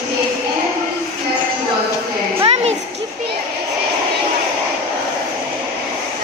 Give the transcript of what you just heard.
Take every step towards cleanliness. Mommy's keeping.